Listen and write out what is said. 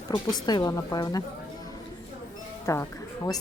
Пропустила, напевне. Так, ось.